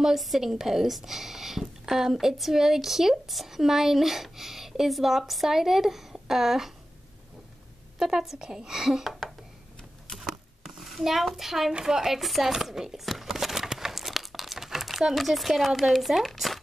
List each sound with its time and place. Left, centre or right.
0.0 s speech: centre
8.0 s speech: centre
10.2 s a sound: centre
10.8 s a child's voice: centre
12.6 s crumpling: centre
15.1 s speech: centre